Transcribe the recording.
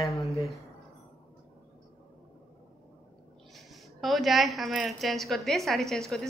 ମନ୍ଦିର। ହଉ ଯାଏ, ଆମେ ଚେଞ୍ଜ କରିଦିଏ, ଶାଢ଼ୀ ଚେଞ୍ଜ କରିଦିଏ।